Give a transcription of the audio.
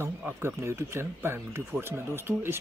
हूँ आपके अपने YouTube channel prime force में। दोस्तों, इस